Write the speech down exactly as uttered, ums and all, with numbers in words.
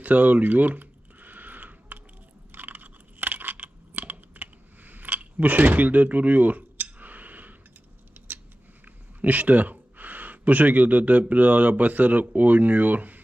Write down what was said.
Sağlıyor. Bu şekilde duruyor. İşte bu şekilde debriyaja basarak oynuyor.